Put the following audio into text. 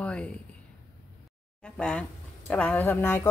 Các bạn ơi, hôm nay có.